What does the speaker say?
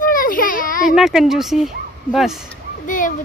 इतना कंजूसी बस।